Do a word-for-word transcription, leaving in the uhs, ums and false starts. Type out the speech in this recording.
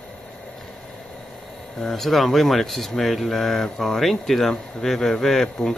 Seda on võimalik siis meil ka rentida w w w.